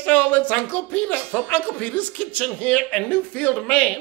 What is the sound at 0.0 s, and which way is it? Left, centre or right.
A man's voice, left.